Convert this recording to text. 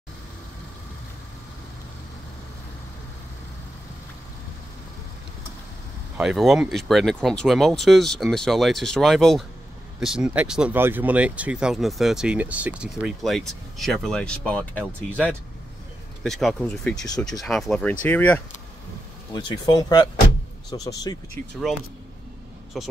Hi everyone, it's Braden at Crompton Motors, and this is our latest arrival. This is an excellent value for money 2013 63 plate Chevrolet Spark LTZ. This car comes with features such as half leather interior, Bluetooth phone prep. It's also super cheap to run. It's also